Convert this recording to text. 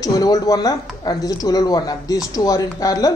12 volt 1 amp and this is 12 volt 1 amp. These two are in parallel.